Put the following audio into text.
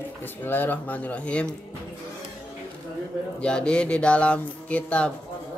Bismillahirrahmanirrahim. Jadi di dalam kitab